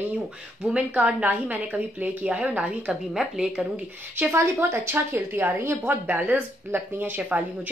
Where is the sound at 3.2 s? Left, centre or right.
Centre.